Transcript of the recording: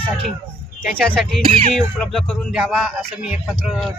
त्याच्यासाठी निधी उपलब्ध करून द्यावा असं मी एक पत्र.